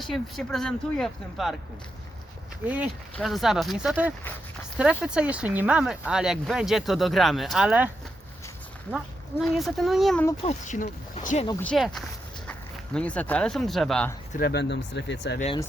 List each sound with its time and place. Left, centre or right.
0.0 s speech: centre
2.6 s speech: centre
9.4 s speech: centre
10.4 s speech: left
11.6 s speech: centre
14.3 s speech: left
15.4 s speech: left